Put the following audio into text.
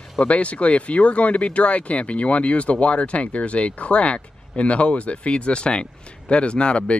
But basically, if you were going to be dry camping, you want to use the water tank, there's a crack in the hose that feeds this tank. That is not a big